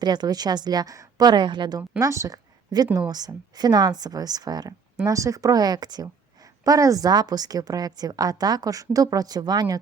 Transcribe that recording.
Сприятливий час для перегляду наших відносин, фінансової сфери, наших проєктів, перезапусків проєктів, а також допрацювання.